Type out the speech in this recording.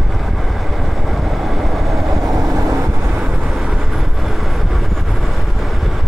(no speech)